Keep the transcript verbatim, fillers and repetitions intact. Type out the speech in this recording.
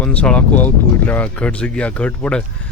પંસાળ આખું આવતું, એટલે આ ઘટ જગ્યા ઘટ પડે.